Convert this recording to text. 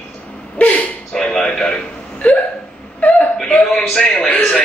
It's like Daddy. But you know what I'm saying? Like, it's like.